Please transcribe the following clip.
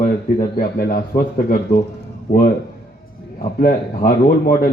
पार्टीतर्फे आपल्याला आश्वस्त करतो व आपल्या हा रोल मॉडेल.